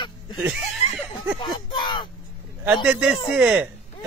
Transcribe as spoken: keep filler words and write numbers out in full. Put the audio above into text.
Ha dedesi.